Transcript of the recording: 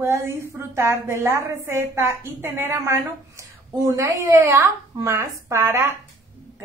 Pueda disfrutar de la receta y tener a mano una idea más para